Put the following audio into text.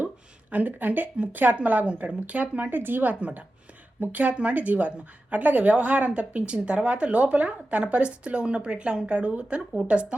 అంటే ముఖ్యాత్మలాగా ఉంటాడు. ముఖ్యాత్మ అంటే జీవాత్మట. ముఖ్యాత్మ అంటే జీవాత్మ. అట్లాగే వ్యవహారం తప్పించిన తర్వాత లోపల తన పరిస్థితిలో ఉన్నప్పుడు ఎట్లా ఉంటాడు? తను కూటస్థం.